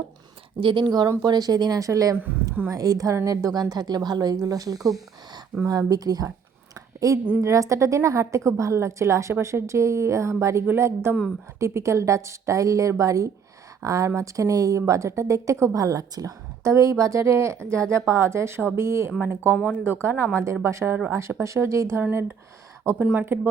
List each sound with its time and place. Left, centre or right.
0.6 s speech: right
1.2 s speech: right
1.8 s speech: right
4.8 s speech: centre
5.6 s speech: right
6.7 s a sound: right
7.4 s speech: right
19.5 s speech: centre
19.8 s speech: right